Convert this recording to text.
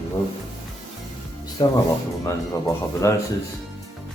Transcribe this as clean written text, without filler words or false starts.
İstənilən vaxtı bu mənzilə baxa bilərsiniz.